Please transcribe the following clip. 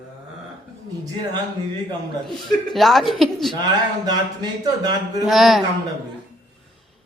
নিজের হাত নিজেই কামড়াচ্ছে। রাগ। দাঁড়া, এখন দাঁত নেই তো, দাঁত বেরোবে। হ্যাঁ। কামড়াবে।